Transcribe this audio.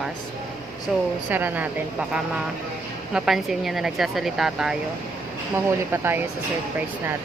So, sara natin. Baka mapansin niya na nagsasalita tayo. Mahuli pa tayo sa surprise natin.